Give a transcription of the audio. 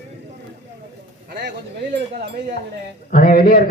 அண்ணே கொஞ்சம் வெளியில இருக்காது, அமைதியா இருங்கண்ணே. அண்ணே வெளியே.